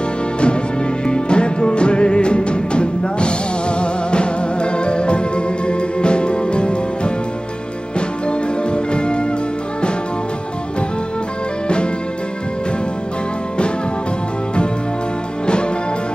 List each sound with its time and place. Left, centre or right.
1.0 s music: left
8.3 s music: left